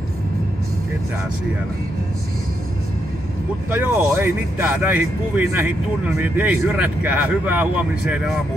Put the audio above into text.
Ketään siellä. Mutta joo, ei mitään. Näihin kuviin, näihin tunnelmiin. Ei hyrätkää. Hyvää huomiseen aamuun.